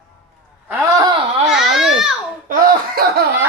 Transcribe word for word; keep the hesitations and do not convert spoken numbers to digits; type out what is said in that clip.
อ้าวอ้าวนี่อ้าว